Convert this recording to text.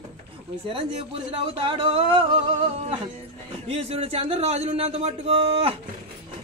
చిరంజీవి పురుషుడు అవుతాడు. ఈశ్వరుడు చంద్రరాజులు ఉన్నంత మట్టుకు.